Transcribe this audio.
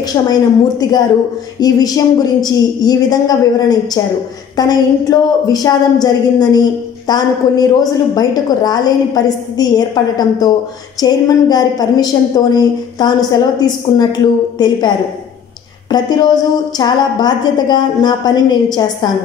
ప్రత్యక్షమైన మూర్తి గారు ఈ విషయం గురించి ఈ విధంగా వివరణ ఇచ్చారు. తన ఇంట్లో విషాదం జరిగిందని, తాను కొన్ని రోజులు బయటకు రాలేని పరిస్థితి ఏర్పడటంతో చైర్మన్ గారి పర్మిషన్తోనే తాను సెలవు తీసుకున్నట్లు తెలిపారు. ప్రతిరోజు చాలా బాధ్యతగా నా పని నేను చేస్తాను.